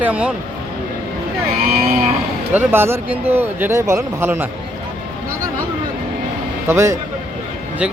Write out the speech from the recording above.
এমন তাহলে বাজার কিন্তু যেটাই বলেন ভালো না, তবে।